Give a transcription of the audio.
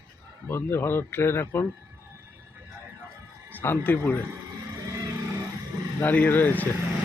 Vande Bharat train এখন শান্তিপুরে দাঁড়িয়ে রয়েছে।